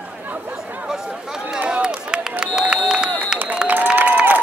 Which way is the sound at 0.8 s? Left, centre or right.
Centre.